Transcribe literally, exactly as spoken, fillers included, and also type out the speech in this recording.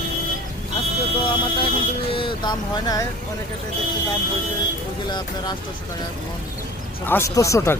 আজকে তো আমারটা এখন তো দাম হয় নাই, অনেকে দেখছি দাম হয়েছে, ওইগুলো আপনার আটশো টাকা মন। আটশো টাকা।